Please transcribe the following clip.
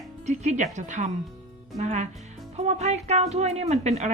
ที่คิดอยากจะทำนะคะ เพราะว่าไพ่เก้าถ้วยเนี่ยมันเป็นอะไร